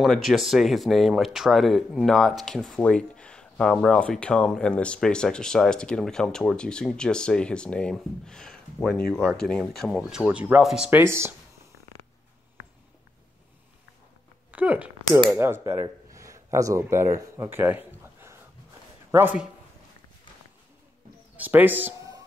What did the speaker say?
Want to just say his name. I try to not conflate Ralfie come and this space exercise to get him to come towards you. So you can just say his name when you are getting him to come over towards you. Ralfie, space. Good, good. That was better. That was a little better. Okay. Ralfie. Space.